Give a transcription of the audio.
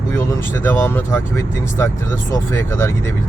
Bu yolun işte devamını takip ettiğiniz takdirde Sofya'ya kadar gidebildiğiniz.